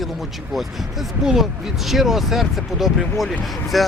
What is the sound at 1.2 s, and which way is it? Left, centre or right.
Speech, centre.